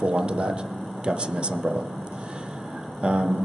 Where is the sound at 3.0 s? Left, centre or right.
Right.